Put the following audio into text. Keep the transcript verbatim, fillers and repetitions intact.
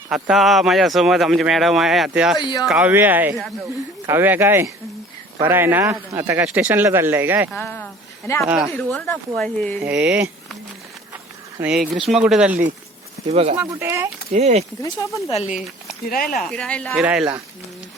आता माझ्यासोबत आमची मॅडम आहे, आता काव्य आहे. काव्य, काय बरं आहे ना? आता काय स्टेशनला चाललंय काय? आणि आपलं हिरवळ दाखवू आहे. हे आणि हे ग्रीष्मा कुठे चालली? हे बघा. ग्रीष्मा कुठे? हे. ग्रीष्मा पण चालली फिरायला. फिरायला. फिरायला.